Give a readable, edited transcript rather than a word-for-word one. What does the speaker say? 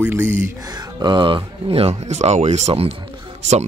We leave. You know, it's always something.